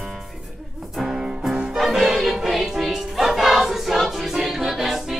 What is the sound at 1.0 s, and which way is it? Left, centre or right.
Music, centre.